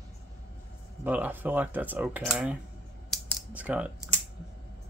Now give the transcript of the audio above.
But I feel like that's okay. It's got